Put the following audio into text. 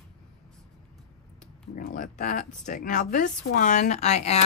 We're gonna let that stick. Now this one I